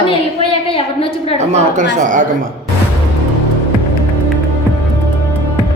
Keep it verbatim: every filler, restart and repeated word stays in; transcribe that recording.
వెళ్ళిపోయాక ఎవరిని వచ్చి ఇప్పుడు అడుగుతావు అమ్మా, ఒక్క నిమిషం ఆగమ్మా.